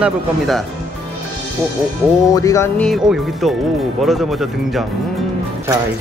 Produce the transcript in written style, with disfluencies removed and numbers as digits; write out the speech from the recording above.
볼 겁니다. 어디 갔니? 여기 또. 오, 말하자마자 등장. 자,